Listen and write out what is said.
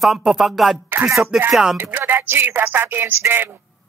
and puff, and God twist up the camp. The blood of Jesus against them.